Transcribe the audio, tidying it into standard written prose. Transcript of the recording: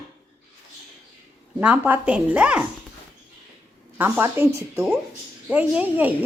நான் பார்த்தேன்ல, நான் பார்த்தேன் சித்து. ஏய் ஏய் ஏய்.